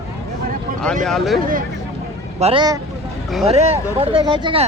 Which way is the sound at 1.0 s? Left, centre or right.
Centre.